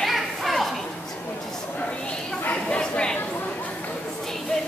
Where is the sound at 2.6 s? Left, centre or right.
Left.